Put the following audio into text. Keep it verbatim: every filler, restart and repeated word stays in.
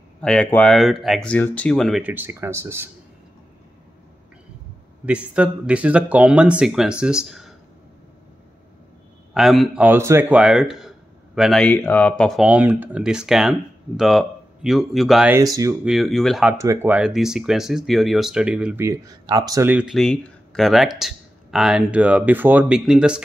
I acquired axial T one weighted sequences. This is the, this is the common sequences I am also acquired when I uh, performed the scan. The you, you guys, you, you, you will have to acquire these sequences. Your, your study will be absolutely correct. And, uh, before beginning the scan,